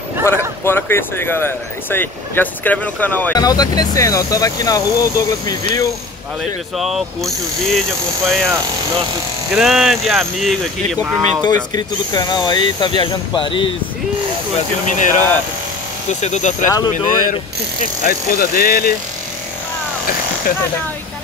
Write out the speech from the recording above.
Bora conhecer, galera. É isso aí. Já se inscreve no canal aí. O canal tá crescendo, ó. Eu tava aqui na rua, o Douglas me viu. Fala aí, pessoal, curte o vídeo, acompanha nosso grande amigo aqui de cumprimentou o inscrito do canal aí, tá viajando para Paris. Brasil Mineirão, ó, torcedor do Atlético Mineiro, a esposa dele.